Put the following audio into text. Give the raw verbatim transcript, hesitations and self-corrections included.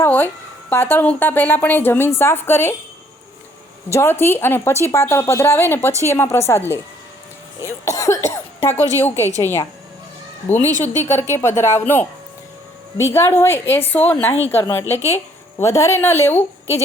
હોય, પાતળ મૂકતા પહેલાં પણ એ જમીન સાફ કરે જળથી અને પછી પાતળ પધરાવે ને પછી એમાં પ્રસાદ લે. ઠાકોરજી એવું કહે છે અહીંયા, ભૂમિ શુદ્ધિ કરકે પધરાવનો, બિગાડ હોય એસો નાહી કરનો, એટલે કે વધારે ન લેવું કે.